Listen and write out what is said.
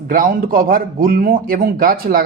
Ground cover, গুল্ম এবং গাছ।